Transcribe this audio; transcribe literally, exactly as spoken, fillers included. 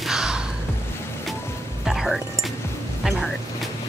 That hurt. I'm hurt.